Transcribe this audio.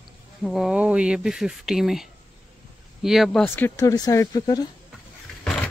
वाह, ये भी 50 में। ये अब बास्केट थोड़ी साइड पे करो।